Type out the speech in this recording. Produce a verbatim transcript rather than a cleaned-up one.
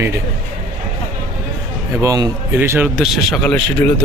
মিনিটে এবং ইলিশার উদ্দেশ্যে সকালের শিডিউলে।